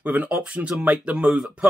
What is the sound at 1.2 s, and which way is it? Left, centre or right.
Speech, centre.